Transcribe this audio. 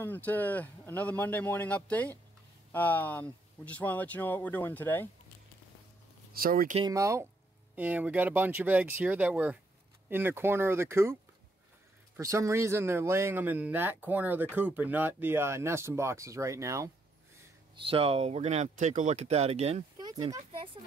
Welcome to another Monday morning update. We just want to let you know what we're doing today. So we came out and we got a bunch of eggs here that were in the corner of the coop. For some reason they're laying them in that corner of the coop and not the nesting boxes right now. So we're gonna have to take a look at that again. Can we take off this?